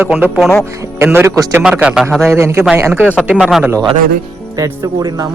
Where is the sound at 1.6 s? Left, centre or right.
Centre.